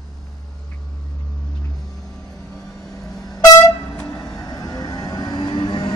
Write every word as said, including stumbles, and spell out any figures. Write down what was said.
(no speech)